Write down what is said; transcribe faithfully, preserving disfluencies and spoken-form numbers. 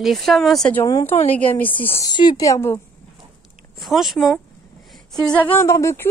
Les flammes, hein, ça dure longtemps, les gars, mais c'est super beau. Franchement, si vous avez un barbecue,